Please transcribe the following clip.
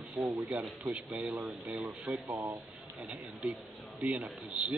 Four, we got to push Baylor and Baylor football and be in a position.